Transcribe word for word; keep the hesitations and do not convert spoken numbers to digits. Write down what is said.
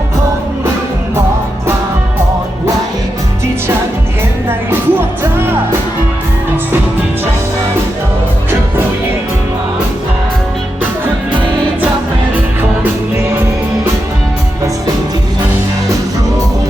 คงลืมมองความอ่อนไหวที่ฉันเห็นในพวกเธอ สิ่งที่ฉันนั้น คือผู้หญิง คนนี้จะเป็นคนดี แต่สิ่งที่ฉันรู้